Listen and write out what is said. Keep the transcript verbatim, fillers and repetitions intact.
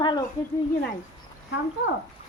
ভালো, কিছু ইয়ে নাই, শান্ত।